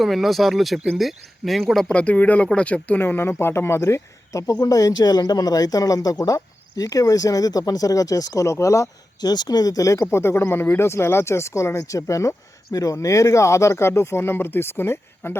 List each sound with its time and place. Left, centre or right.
0.0 s speech: centre
1.9 s speech: centre; by 9.3 s left
9.3 s speech: left
10.1 s speech: left